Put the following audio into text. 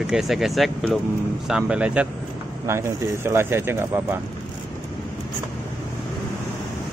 Gesek-gesek belum sampai lecet, langsung diisolasi aja nggak apa-apa.